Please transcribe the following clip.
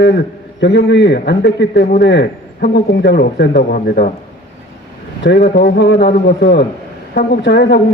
경영이 안 됐기 때문에 한국 공장을 없앤다고 합니다. 저희가 더 화가 나는 것은 한국 자회사